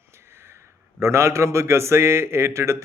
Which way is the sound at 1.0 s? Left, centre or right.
Right.